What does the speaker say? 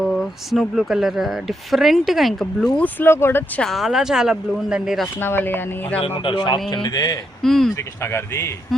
Snow blue colour డిఫరెంట్గా, ఇంకా బ్లూస్లో కూడా చాలా చాలా బ్లూ ఉందండి. రత్నావళి అని, రమ బ్లూ అని. చిన్నదే శ్రీకృష్ణ గారిది.